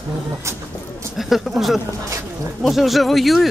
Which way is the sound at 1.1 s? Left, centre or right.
Centre.